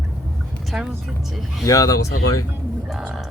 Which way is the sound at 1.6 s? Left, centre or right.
Left.